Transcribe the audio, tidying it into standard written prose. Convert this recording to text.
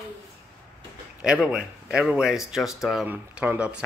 Everywhere. Everywhere is just turned upside.